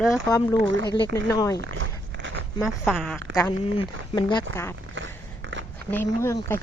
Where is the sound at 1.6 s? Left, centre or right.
Right.